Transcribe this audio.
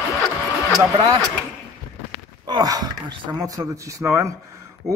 Dobra. O, aż za mocno docisnąłem.